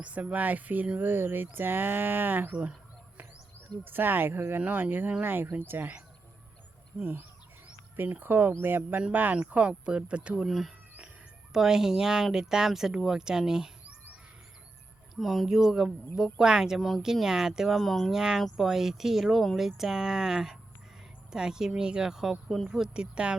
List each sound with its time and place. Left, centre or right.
0.0 s speech: right
3.8 s speech: right
7.0 s speech: right
9.5 s speech: centre
10.4 s speech: centre
15.1 s speech: centre
18.1 s speech: centre
22.4 s speech: centre
22.7 s speech: centre